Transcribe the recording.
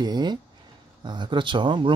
그렇죠. 물론.